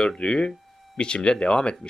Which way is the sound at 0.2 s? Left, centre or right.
Left.